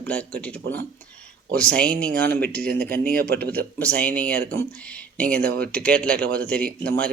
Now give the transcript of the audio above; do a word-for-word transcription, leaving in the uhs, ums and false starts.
Black கட்டிட்டு போகலாம். ஒரு சைனிங்கான மெட்டீரியல். இந்த கன்னிகா பட்டு வந்து ரொம்ப சைனிங்காக இருக்கும். நீங்கள் இந்த கேட்லாக்கில் பார்த்தா தெரியும். இந்த மாதிரி.